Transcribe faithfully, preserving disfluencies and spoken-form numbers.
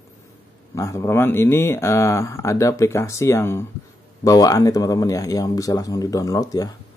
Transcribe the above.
Nah teman-teman, ini uh, ada aplikasi yang bawaan nih teman-teman ya, yang bisa langsung di-download ya.